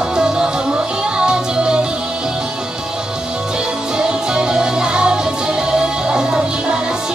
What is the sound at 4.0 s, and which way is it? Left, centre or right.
Music, centre.